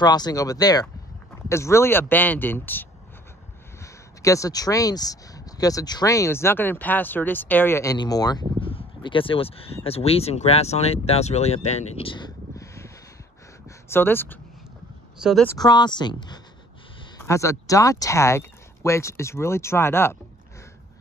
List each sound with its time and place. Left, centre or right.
0.0 s speech: centre
15.5 s speech: centre